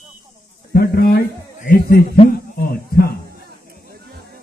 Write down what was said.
Third raid, it's a do or die.